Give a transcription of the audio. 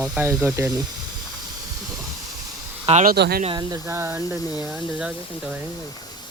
કાંઈ ઘટે નહીં. હાલો તો હે ને અંદર જાવ જશે ને તો હે.